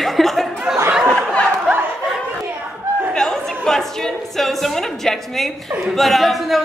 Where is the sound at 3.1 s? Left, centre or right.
Centre.